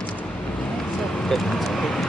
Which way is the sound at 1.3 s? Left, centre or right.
Centre.